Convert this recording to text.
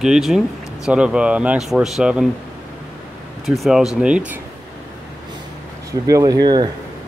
Gauging. It's out of MaxxForce 7 2008. So you'll be able to hear.